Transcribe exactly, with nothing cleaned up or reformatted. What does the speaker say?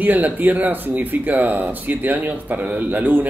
Día en la Tierra significa siete años para la Luna.